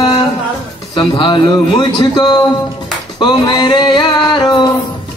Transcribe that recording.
संभालो मुझको ओ मेरे यारो।